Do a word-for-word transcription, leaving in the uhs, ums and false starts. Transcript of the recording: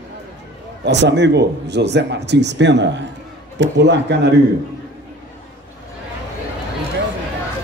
Nosso amigo José Martins Pena, popular Canarinho.